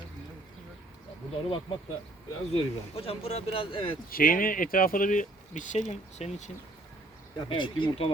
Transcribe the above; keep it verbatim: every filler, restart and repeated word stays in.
Ya burada arı bakmak da biraz zor İbrahim. Hocam bura biraz evet. Şeyini etrafını bir biçseydin senin için. Ya Evet, yumurta.